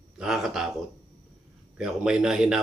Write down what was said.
Nakakatakot. Kaya kung may nahina.